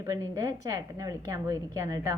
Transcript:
പെണ്ണിന്റെ ചേട്ടനെ വിളിക്കാൻ പോയിരിക്കുകയാണ് കേട്ടോ.